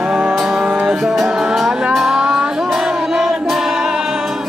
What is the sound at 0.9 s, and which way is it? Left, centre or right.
Music, centre.